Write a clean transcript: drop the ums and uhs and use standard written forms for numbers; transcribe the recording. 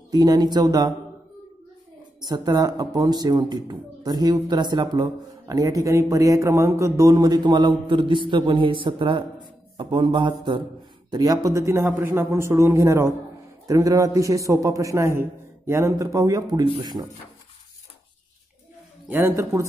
3 आणि 14, 17 अपॉन 72. तर हे उत्तर असेल आपलं. आणि या ठिकाणी पर्याय क्रमांक 2 मध्ये तुम्हाला उत्तर दिसतं, पण हे 17 अपॉन 72. तर या पद्धतीने हा प्रश्न आपण सोडवून घेणार आहोत. तर मित्रांनो, अतिशय सोपा प्रश्न आहे. यानंतर पाहूया पुढील प्रश्न. यानंतर पुढचा.